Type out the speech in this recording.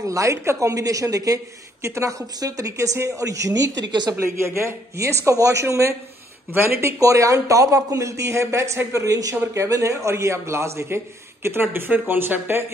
Light का combination देखें कितना खूबसूरत तरीके से और यूनिक तरीके से प्ले किया गया है। ये इसका वॉशरूम है, vanity Korean top आपको मिलती है, बैक साइड पर rain shower cabin है और ये आप ग्लास देखें कितना डिफरेंट कॉन्सेप्ट है।